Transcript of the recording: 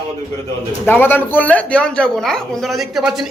দামাদামি করলে দেওয়ান যাবো না। বন্ধুরা দেখতে পাচ্ছেন।